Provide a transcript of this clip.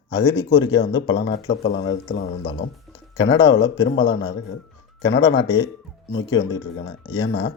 அகதி கோரிக்கை வந்து பல நாட்டில் பல நேரத்தில் இருந்தாலும் கனடாவில் பெரும்பாலானவர்கள் கனடா நாட்டையே நோக்கி வந்துக்கிட்டு இருக்காங்க. ஏன்னா